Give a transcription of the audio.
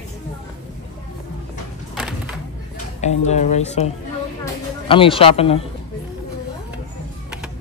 And the eraser. I mean sharpener.